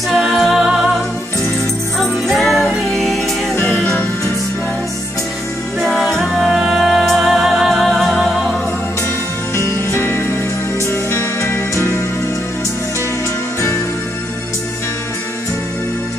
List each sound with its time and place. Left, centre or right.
0.1 s music: centre
2.0 s jingle bell: centre
3.5 s music: left
5.8 s music: centre
9.6 s music: left